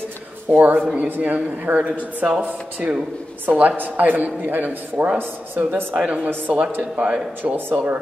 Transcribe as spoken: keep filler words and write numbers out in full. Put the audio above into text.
Or the museum heritage itself to select item, the items for us. So this item was selected by Joel Silver.